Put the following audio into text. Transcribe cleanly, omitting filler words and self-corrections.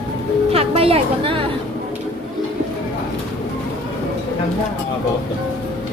ผักใบใหญ่กว่าหน้า 아, 먹었다.